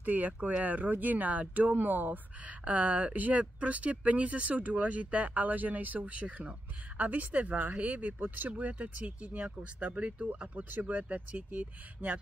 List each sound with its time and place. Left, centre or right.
0.0 s speech: right
10.5 s speech: right